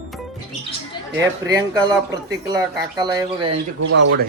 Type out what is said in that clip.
हे प्रियंकाला, प्रतीकला, काकाला, हे बघा, यांची खूप आवड आहे.